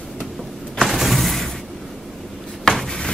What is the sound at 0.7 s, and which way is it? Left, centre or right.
Mechanisms, centre.